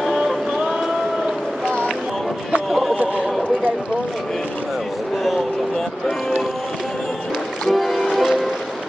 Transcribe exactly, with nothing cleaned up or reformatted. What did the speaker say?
But we don't call it.